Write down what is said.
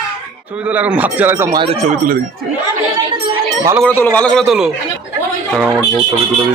ছবি তোলে এখন বাচ্চারা সব মায়েদের ছবি তুলে দিচ্ছে। ভালো করে তোলো, ভালো করে তোলো। এখন আমার বউ ছবি তুলে।